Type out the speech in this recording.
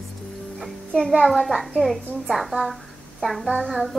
现在我早就已经长到超过。